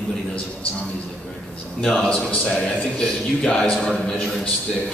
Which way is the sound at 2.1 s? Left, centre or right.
Left.